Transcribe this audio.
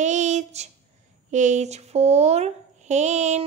H. H for hen.